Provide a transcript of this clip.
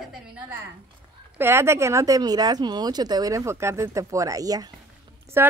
Terminó la... Espérate que no te miras mucho, te voy a enfocar desde por allá.